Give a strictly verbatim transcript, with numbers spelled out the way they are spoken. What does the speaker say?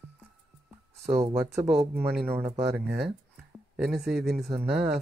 So வாட்ஸ்அப்பை open பண்ணினோன்னு பாருங்கள் என்ன செய்யுதுன்னு சொன்னால்.